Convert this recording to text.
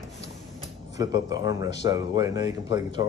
Flip up the armrest out of the way. Now you can play guitar.